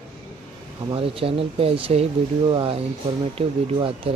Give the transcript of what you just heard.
हमारे चैनल पे ऐसे ही video, informative video आते।